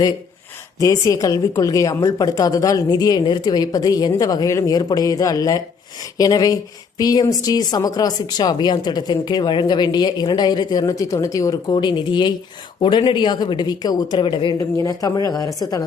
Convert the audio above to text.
தேசிய கல்விக் கொள்கையை அமல்படுத்தாததால் நிதியை நிறுத்தி வைப்பது எந்த வகையிலும் ஏற்புடையது அல்ல. எனவே PM Sri Samagra Shiksha Abhiyan திட்டத்தின் கீழ் வழங்க வேண்டிய 2291 கோடி நிதியை உடனடியாக விடுவிக்க உத்தரவிட வேண்டும் என தமிழக அரசு தனது